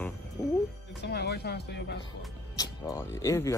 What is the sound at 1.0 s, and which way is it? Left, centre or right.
Speech, left.